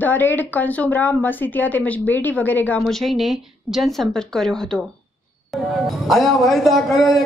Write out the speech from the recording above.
દરેડ, કનસુમરા, મસીતિયા તેમજ બેડી વગેરે ગામો જઈને જનસંપર્ક કર્યો હતો. અહીંયા વાયદા કરે.